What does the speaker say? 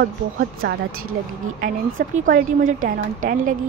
बहुत ज़्यादा अच्छी लगेगी। एंड इन सब की क्वालिटी मुझे 10 ऑन 10 लगी।